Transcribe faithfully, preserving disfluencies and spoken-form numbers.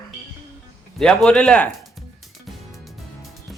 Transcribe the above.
ഇത് ഞാൻ പോരില്ലേ?